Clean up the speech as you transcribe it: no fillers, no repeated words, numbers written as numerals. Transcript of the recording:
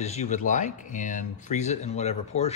As you would like, and freeze it in whatever portion.